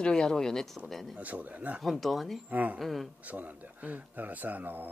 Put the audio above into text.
れをやろうよねってとこだよね。そうだよな。本当はね。うん。そうなんだよ。だからさ、